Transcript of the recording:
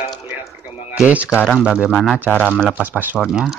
Oke, sekarang bagaimana cara melepas passwordnya?